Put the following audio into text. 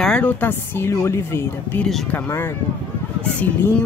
Ricardo Otacílio Oliveira Pires de Camargo, Cilinho.